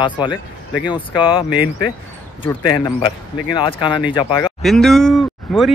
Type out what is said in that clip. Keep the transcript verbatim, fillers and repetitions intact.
वाले, लेकिन उसका मेन पे जुड़ते हैं नंबर, लेकिन आज कान्हा नहीं जा पाएगा। बिंदु मोरी।